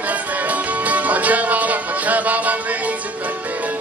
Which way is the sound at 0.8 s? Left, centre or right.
Right.